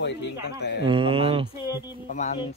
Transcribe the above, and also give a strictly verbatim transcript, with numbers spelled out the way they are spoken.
ทิ้งตั้งแต่ อืม ประมาณ